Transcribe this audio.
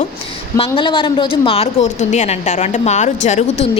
మంగళవారం రోజు మారు కోరుతుంది అని అంటారు. అంటే మారు జరుగుతుంది.